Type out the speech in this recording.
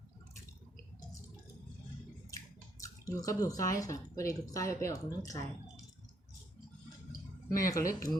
อยู่กับลูกชายค่ะ พอดีลูกชายไปออกกำลังกาย แม่ก็เลยกิน